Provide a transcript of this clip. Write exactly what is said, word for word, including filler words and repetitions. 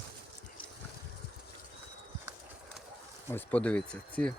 Ось подивіться, ці.